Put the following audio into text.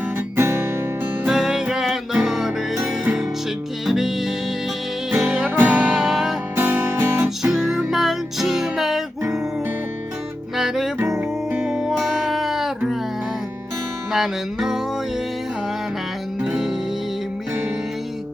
내가 너를 지키리라. 절망치 말고 나를 보아라. 나는 너의 하나님이.